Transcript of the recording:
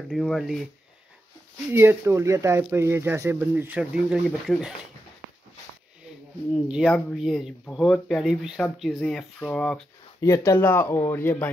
सर्दियों वाली ये तौलिया टाइप, ये जैसे सर्दियों के लिए, बच्चों के लिए जी। अब ये बहुत प्यारी भी सब चीज़ें हैं, फ्रॉक्स, ये तला और ये भाई।